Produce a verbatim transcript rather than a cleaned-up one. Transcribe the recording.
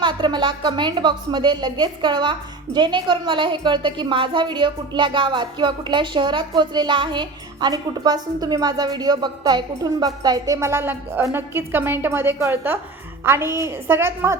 मात्र मला कमेंट बॉक्समध्ये लगेच कळवा, जेणेकरून मला हे कळतं की माझा व्हिडिओ कुठल्या गावात किंवा कुठल्या शहरात पोहोचलेला आहे आणि कुठपासून तुम्ही माझा व्हिडिओ बघताय, कुठून बघताय ते मला नक्कीच कमेंटमध्ये कळतं. आणि सगळ्यात महत्त्वाचं.